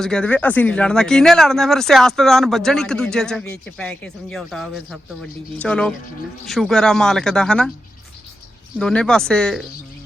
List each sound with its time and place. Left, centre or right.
0.0 s speech: centre
8.8 s speech: centre